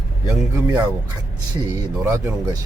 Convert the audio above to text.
영금이하고 같이 놀아주는 것이.